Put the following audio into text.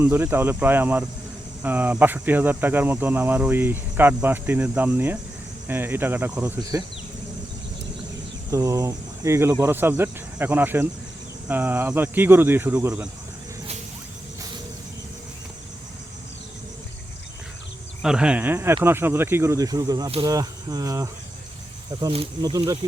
ধরি তাহলে প্রায় আমার 62,000 টাকার মতন আমার ওই কাঠ বাঁশ টিনের দাম নিয়ে এই টাকাটা খরচ হয়েছে। তো এইগুলো গরজ সাবজেক্ট। এখন আসেন আপনারা কী গরু দিয়ে শুরু করবেন। আর হ্যাঁ, এখন আসেন আপনারা কী গরু দিয়ে শুরু করবেন। আপনারা এখন নতুনরা কী